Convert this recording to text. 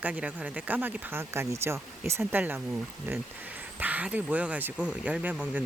방앗간이라고 하는데 까마귀 방앗간이죠. 이 산딸나무는 다들 모여가지고 열매 먹는.